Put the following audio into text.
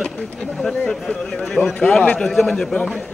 కార్లు ఇటు వచ్చామని చెప్పారండి.